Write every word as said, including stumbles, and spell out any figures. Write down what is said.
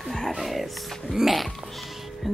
Hot ass max.